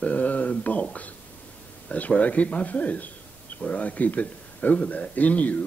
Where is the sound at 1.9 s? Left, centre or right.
Left.